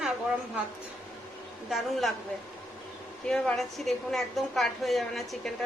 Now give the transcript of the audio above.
আর গরম ভাত, দারুণ লাগবে। কীভাবে বানাচ্ছি দেখুন, একদম কাট হয়ে যাবে না চিকেনটা।